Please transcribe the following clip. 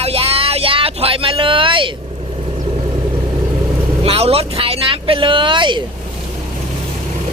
ยาวยาวถอยมาเลย เหมารถขายน้ำไปเลย